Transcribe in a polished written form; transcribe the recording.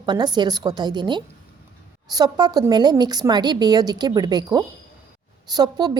ಸೊಪ್ಪನ್ನು ಸೇರಿಸ್ಕೋತಾ ಇದ್ದೀನಿ. ಸೊಪ್ಪು ಹಾಕಿದ್ಮೇಲೆ ಮಿಕ್ಸ್ ಮಾಡಿ ಬೇಯೋದಕ್ಕೆ ಬಿಡಬೇಕು. ಸೊಪ್ಪು.